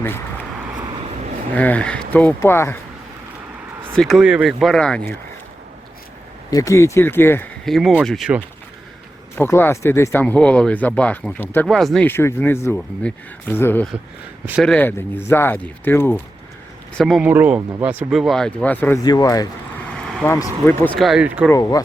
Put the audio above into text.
Толпа сцикливих баранів, які тільки і можуть що покласти десь там голови за Бахмутом. Так вас знищують внизу, всередині, ззаді, в тилу, в самому Ровно. Вас убивають, вас роздівають, вам випускають кров, вас.